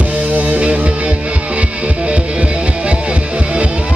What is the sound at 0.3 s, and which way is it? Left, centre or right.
Music, right.